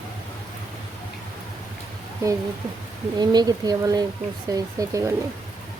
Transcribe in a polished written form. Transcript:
এই যে এই মেঘে থেকে মানে পড়ছে ওই সাইডে মানে।